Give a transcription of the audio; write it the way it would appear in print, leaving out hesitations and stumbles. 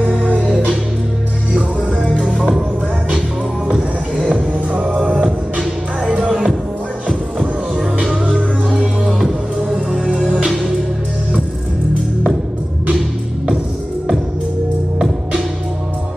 You're going back and forth, back and forth, back and forth. I don't know what you want.